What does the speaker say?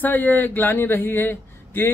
ये ग्लानि रही है कि।